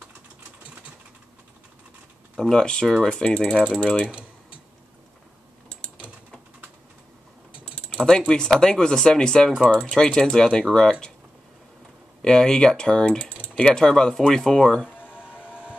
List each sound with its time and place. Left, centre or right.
2.5 s speech: centre
3.3 s speech: left
7.6 s typing: left
8.5 s speech: centre
12.2 s speech: centre
13.7 s speech: centre
15.0 s music: right